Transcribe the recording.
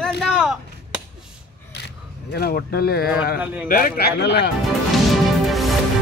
ಏನೋ ಒಟ್ಟಿನಲ್ಲಿ. ಅಲ್ಲಲ್ಲ.